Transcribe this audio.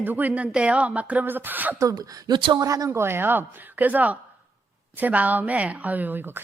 누구 있는데요. 막 그러면서 다 또 요청을 하는 거예요. 그래서 제 마음에 아유, 이거.